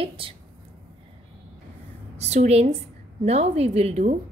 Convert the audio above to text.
Students, now we will do